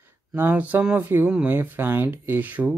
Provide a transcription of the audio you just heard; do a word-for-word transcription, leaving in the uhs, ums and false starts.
Now some of you may find issue.